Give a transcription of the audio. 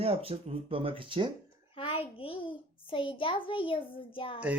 Ne yapacağız unutmamak için? Her gün sayacağız ve yazacağız.